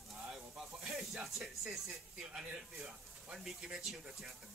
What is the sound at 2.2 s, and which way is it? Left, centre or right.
Speech, centre.